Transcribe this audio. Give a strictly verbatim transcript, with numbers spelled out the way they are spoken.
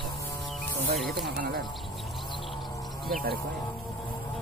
Kalau kayak gitu nggak akan. Udah tarik aja.